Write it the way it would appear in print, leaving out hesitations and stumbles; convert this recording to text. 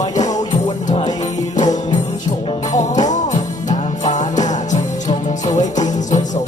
เย้ายวนให้หลงชม อ๋อ นางฟ้าหน้าชื่นชมสวยจริงสวยสม